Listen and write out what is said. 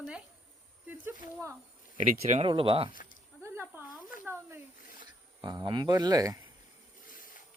തിരിച്ചു പോവാം. എടി, ഇച്ചിരി കൂടെ ഉള്ളു, വാ. അതല്ല, പാമ്പുണ്ടാവുന്നേ. പാമ്പല്ലേ?